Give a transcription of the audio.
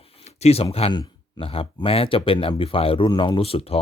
ที่สำคัญนะครับ แม้จะเป็น Amplify รุ่นน้องนุชสุดท้อง